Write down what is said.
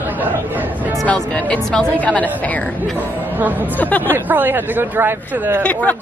It smells good. It smells like I'm at a fair. They probably had to go drive to the orange.